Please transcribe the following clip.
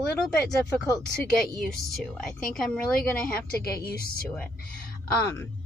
Little bit difficult to get used to. I think I'm really going to have to get used to it.